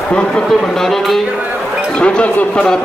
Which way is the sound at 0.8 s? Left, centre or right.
Centre.